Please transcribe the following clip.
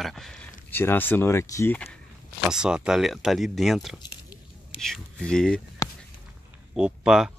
Tirar a cenoura aqui. Olha só, tá ali dentro. Deixa eu ver. Opa.